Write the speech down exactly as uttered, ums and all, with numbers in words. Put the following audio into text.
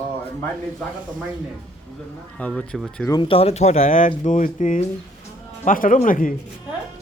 মাইনে জায়গা তো মাইনে, বুঝেন না? হ্যাঁ, বুঝছি বুঝছি। রুম তাহলে ছয়টা, এক দুই তিন পাঁচটা রুম নাকি?